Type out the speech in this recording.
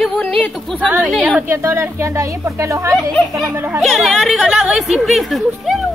Qué bonito, kusana. Ay, esos $10 que anda ahí, ¿por qué los anda? Dice que no me los ha ¿Quién le ha regalado ese piso?